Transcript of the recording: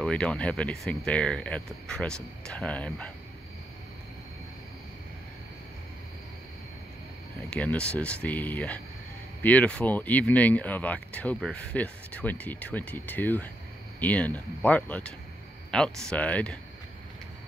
We don't have anything there at the present time. Again, this is the beautiful evening of October 5th, 2022 in Bartlett, outside.